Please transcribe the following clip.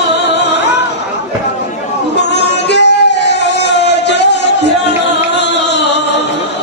ମାଗେ ଅଯୋଧ୍ୟା।